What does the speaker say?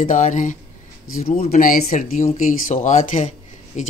मज़ेदार हैं, ज़रूर बनाएं, सर्दियों की सौगात है। ये।